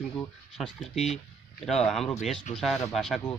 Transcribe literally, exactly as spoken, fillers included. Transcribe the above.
किसिमको संस्कृति र हाम्रो वेशभूषा र भाषाको।